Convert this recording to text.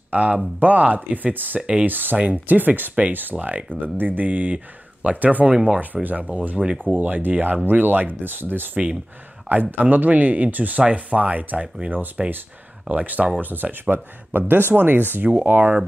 But if it's a scientific space, like the like Terraforming Mars, for example, was really cool idea. I really like this theme. I'm not really into sci-fi type of, you know, space like Star Wars and such, but this one is you are